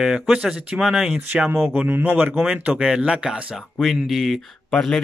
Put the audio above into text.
Questa settimana iniziamo con un nuovo argomento che è la casa, quindi parleremo.